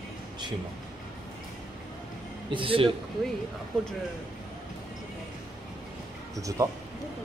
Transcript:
去吗？意思是可以啊，或者不知道。